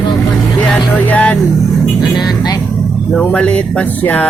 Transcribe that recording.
Hindi ano yan. Ano yan, tay? Nung maliit pa siya,